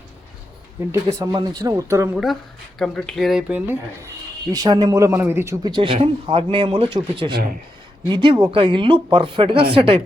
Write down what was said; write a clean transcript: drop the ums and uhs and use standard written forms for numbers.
ఇంటికి సంబంధించిన ఉత్తరం కూడా కంప్లీట్ క్లియర్ అయిపోయింది. ఈశాన్య మూల మనం ఇది చూపించేసినాం, ఆగ్నేయ మూల చూపించేసినాం. ఇది ఒక ఇల్లు పర్ఫెక్ట్గా సెట్ అయిపోయింది.